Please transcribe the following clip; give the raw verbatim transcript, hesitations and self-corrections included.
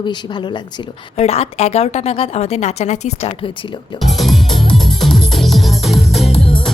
বেশি ভালো লাগছিল। রাত এগারোটা নাগাদ আমাদের নাচানাচি স্টার্ট হয়েছিল।